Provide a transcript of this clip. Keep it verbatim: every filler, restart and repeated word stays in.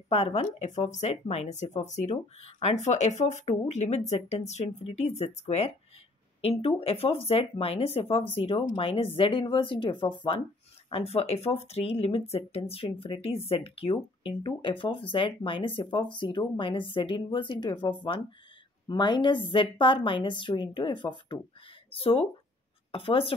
Power one f of z minus f of zero, and for f of two limit z tends to infinity z square into f of z minus f of zero minus z inverse into f of one, and for f of three limit z tends to infinity z cube into f of z minus f of zero minus z inverse into f of one minus z power minus two into f of two. So first